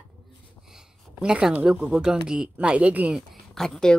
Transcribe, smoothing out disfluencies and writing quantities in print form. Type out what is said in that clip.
皆さんよくご存知、まあ、レジン買って。